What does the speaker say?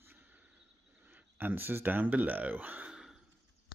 Answers down below.